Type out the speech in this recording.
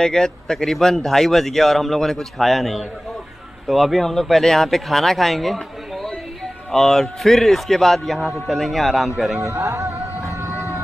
गए तकरीबन 2:30 बज गया और हम लोगों ने कुछ खाया नहीं है। तो अभी हम लोग पहले यहाँ पे खाना खाएंगे और फिर इसके बाद यहाँ से चलेंगे, आराम करेंगे।